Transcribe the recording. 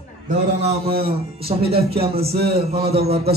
Davron ami, Shahida akamizni xonadonlarida.